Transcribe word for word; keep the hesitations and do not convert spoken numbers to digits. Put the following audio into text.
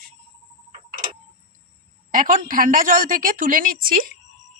এখন ঠান্ডা জল থেকে তুলে নিচ্ছি।